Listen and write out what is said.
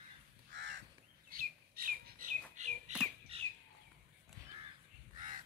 (no speech)